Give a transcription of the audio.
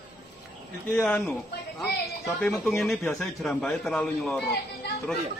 Iki anu, sapi metu ini biasanya jerambahnya terlalu nyelorot. Terus.